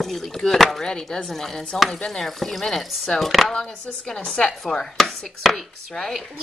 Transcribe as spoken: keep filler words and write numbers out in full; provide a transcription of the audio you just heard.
Really good already, doesn't it? And it's only been there a few minutes. So how long is this gonna set for? Six weeks, right?